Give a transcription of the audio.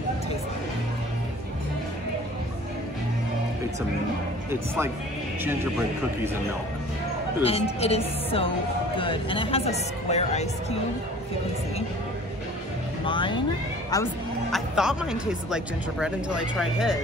Taste like? It's like gingerbread cookies and milk. And it is so good. And it has a square ice cube, if you can see. Mine, I thought mine tasted like gingerbread until I tried his.